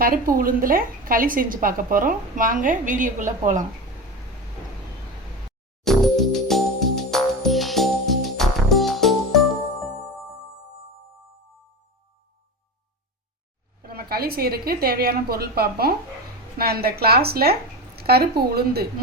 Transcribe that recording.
கருப்பு உளுந்தில் களி செஞ்சு பார்க்க போகிறோம். வாங்க வீடியோக்குள்ளே போகலாம். நம்ம களி செய்கிறதுக்கு தேவையான பொருள் பார்ப்போம். நான் இந்த கிளாஸில் கருப்பு உளுந்து.